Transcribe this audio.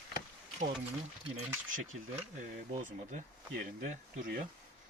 Formunu yine hiçbir şekilde bozmadı. Yerinde duruyor.